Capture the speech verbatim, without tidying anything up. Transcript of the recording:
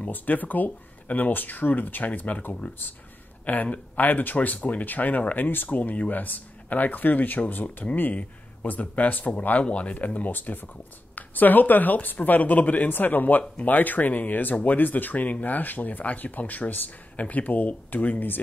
Most difficult and the most true to the Chinese medical roots. And I had the choice of going to China or any school in the U S, and I clearly chose what to me was the best for what I wanted and the most difficult. So I hope that helps provide a little bit of insight on what my training is, or what is the training nationally of acupuncturists and people doing these.